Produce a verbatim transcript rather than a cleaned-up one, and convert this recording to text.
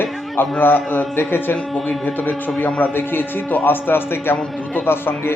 আপনারা দেখেছেন, বগির ভেতরের ছবি আমরা দেখিয়েছি। তো আস্তে আস্তে কেমন দ্রুততার সঙ্গে।